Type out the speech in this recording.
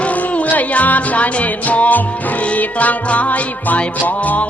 เมื่อยามชายเนตรมองที่คลางคล้ายไฟปอง